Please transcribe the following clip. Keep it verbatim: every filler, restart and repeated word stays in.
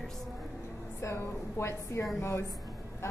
So what's your most